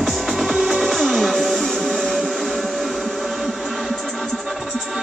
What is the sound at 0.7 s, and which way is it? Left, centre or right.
Music, centre.